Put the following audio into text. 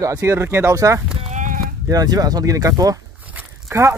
A·ching rikenga da·osa. Iarangchiba na·song dike nikatbo. Ka.